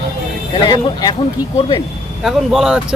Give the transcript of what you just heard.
তাহলে এখন এখন কি করবেন? এখন বলা যাচ্ছে।